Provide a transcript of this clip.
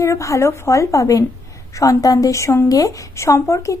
ভালো ফল পাবেন। সন্তানদের সঙ্গে সম্পর্কে।